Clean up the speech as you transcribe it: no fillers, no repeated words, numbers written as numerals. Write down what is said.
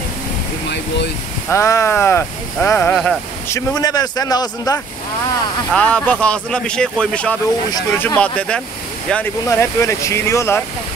My boys. Ha. Şimdi bu ne var senin ağzında? Aa, bak ağzına bir şey koymuş abi o uyuşturucu maddeden. Yani bunlar hep böyle çiğniyorlar.